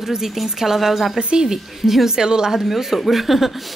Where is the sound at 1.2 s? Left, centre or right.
Right.